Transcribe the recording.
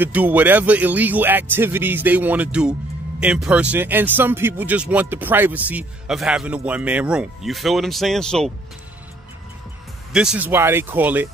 Do whatever illegal activities they want to do in person. And some people just want the privacy of having a one-man room. You feel what I'm saying? So this is why they call it